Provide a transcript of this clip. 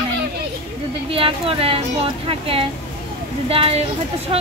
নাই। যদি বিয়া করে বউ থাকে, যদি আর হয়তো।